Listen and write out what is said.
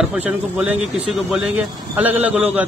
Corporation को बोलेंगे, किसी को बोलेंगे, अलग अलग लोग।